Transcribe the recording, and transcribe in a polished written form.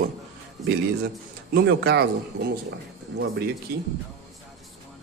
Beleza? No meu caso, vamos lá, vou abrir aqui.